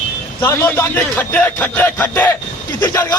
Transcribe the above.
जागोजागी खड्डे, खड्डे, खड्डे. किती जळगाव.